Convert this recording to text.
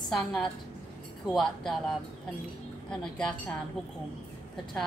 Sangat kuat dalam penegakan hukum.